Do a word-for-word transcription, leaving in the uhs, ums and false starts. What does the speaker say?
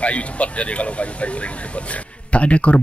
Kayu cepat jadi kalau kayu-kayu kering cepat ya. Tak ada korban.